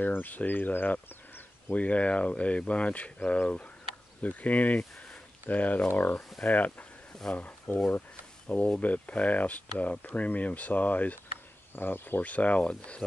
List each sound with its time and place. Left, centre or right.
0.0 s speech: left
11.7 s speech: left
12.2 s speech: left